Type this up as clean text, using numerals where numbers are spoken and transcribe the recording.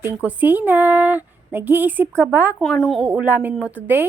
Ating kusina. Nag-iisip ka ba kung anong uulamin mo today?